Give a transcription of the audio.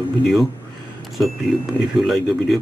Video. So if you like the video,